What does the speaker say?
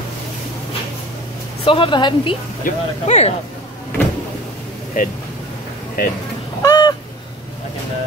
Still have the head and feet? Yep. Where? Head. Head. Ah!